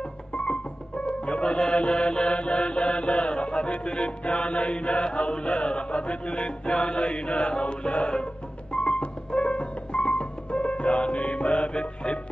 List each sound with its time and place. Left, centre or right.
0.3 s music: left